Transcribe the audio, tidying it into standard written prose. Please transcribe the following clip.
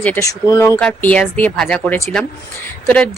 যেটা শুকনো লঙ্কার পেঁয়াজ দিয়ে ভাজা করেছিলাম। তো এটা।